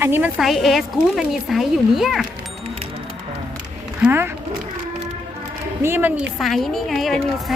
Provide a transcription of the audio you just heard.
อันนี้มันไซส์ S คุณมันมีไซส์อยู่เนี่ย ฮะ นี่มันมีไซส์นี่ไง มันมีไซ